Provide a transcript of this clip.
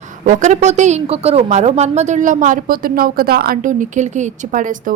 ఒకరు పోతే ఇంకొకరు మరో మన్మధుడిలా మారిపోతున్నావు కదా అంటూ నిఖిల్కి ఇచ్చి పడేస్తూ.